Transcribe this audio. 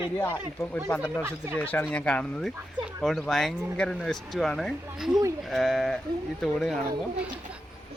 Area ഇപ്പം ഒരു 12 വർഷത്തിന് ശേഷമാണ് ഞാൻ കാണുന്നത്. അതുകൊണ്ട് ഭയങ്കര നെസ്റ്റുമാണ് ഈ തോട് കാണുമ്പോൾ.